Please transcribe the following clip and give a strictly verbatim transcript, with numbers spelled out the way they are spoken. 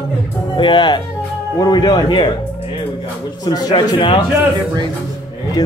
Look at that. What are we doing here? There we go. Which Some stretching out. Hip raises.